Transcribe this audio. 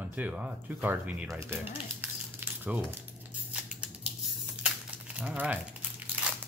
One, two. Ah, two cards we need right there. All right. Cool. All right.